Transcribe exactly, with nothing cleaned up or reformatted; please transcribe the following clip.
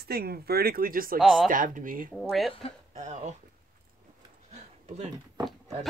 Thing vertically just like Aw. stabbed me. Rip. Ow. Balloon. That